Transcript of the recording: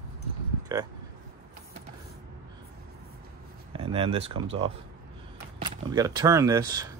Okay. And then this comes off. And we got to turn this.